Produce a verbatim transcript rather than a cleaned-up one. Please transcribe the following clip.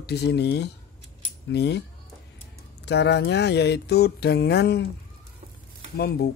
Di sini nih caranya yaitu dengan membuka.